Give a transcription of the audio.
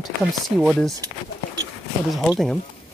To come see what is holding him.